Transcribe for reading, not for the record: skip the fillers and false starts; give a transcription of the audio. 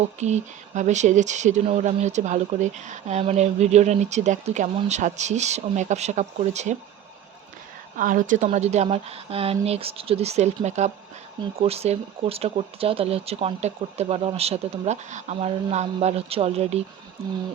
কীভাবে সেজেছে সেজন্য ওর আমি হচ্ছে ভালো করে মানে ভিডিওটা নিচ্ছি, দেখ তুই কেমন সাজছিস। ও মেকআপ শেকআপ করেছে। আর হচ্ছে তোমরা যদি আমার নেক্সট যদি সেলফ মেকআপ কোর্সটা করতে চাও তাহলে হচ্ছে কন্ট্যাক্ট করতে পারো আমার সাথে তোমরা। আমার নাম্বার হচ্ছে অলরেডি।